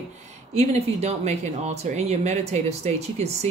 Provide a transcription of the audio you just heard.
Even if you don't make an altar, in your meditative state, you can see.